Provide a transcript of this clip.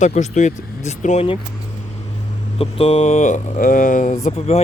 Також стоїть дистронік, тобто запобігання.